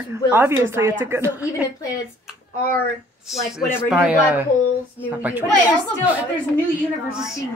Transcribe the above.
Obviously, it's a good So even if planets are like whatever, new black holes, new universes. If there's new universes being